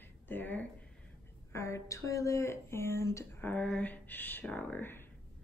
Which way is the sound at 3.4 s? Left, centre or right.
Centre.